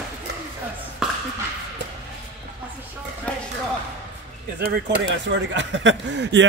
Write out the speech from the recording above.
Jesus. That's a sharp Nice shot. Is it recording? I swear to God. Yeah.